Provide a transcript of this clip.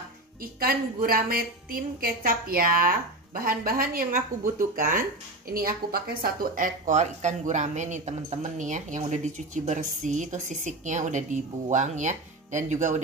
Ikan gurame tim kecap ya. Bahan-bahan yang aku butuhkan, ini aku pakai satu ekor ikan gurame nih teman-teman nih ya, yang udah dicuci bersih, itu sisiknya udah dibuang ya, dan juga udah